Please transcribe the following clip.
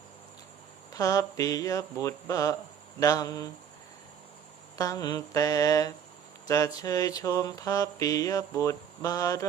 พระปิยบุตรดัง ตั้งแต่จะเชยชมพระปิยบุตรบาร